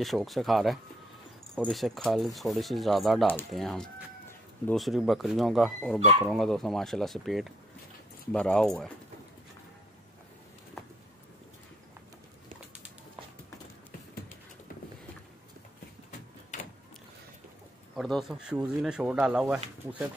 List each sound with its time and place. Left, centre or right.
0.0 s speech: centre
17.9 s speech: centre